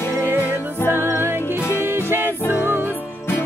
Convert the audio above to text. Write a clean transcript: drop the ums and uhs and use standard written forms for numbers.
Pelo sangue de Jesus.